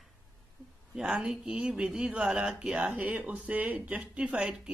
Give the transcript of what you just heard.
यानी कि विधि द्वारा क्या है उसे जस्टिफाइड।